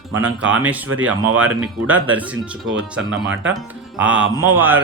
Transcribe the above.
మనం కామేశ్వరి అమ్మవారిని కూడా దర్శించుకోవచ్చు అన్నమాట. ఆ అమ్మవారి.